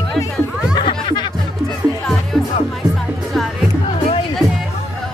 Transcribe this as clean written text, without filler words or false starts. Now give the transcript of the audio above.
चलते चलते जा रहे हैं और सब हमारे साथ जा रहे हैं। किधर है?